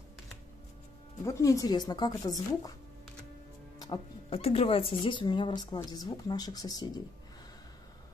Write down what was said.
Вот мне интересно, как этот звук отыгрывается здесь у меня в раскладе. Звук наших соседей.